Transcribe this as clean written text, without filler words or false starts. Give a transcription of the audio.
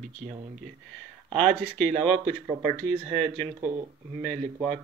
भी किए होंगे। आज इसके अलावा कुछ प्रॉपर्टीज़ है जिनको मैं लिखवा।